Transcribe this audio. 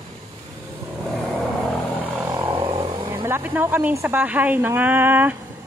Ayan, malapit na ho kami sa bahay. Mga